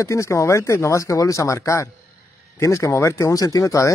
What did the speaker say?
Tienes que moverte, nomás que vuelves a marcar. Tienes que moverte un centímetro adentro.